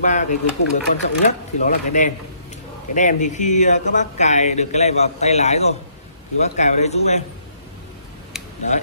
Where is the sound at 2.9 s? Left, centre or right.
Left.